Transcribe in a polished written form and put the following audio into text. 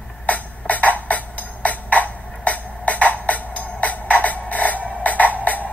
(no speech)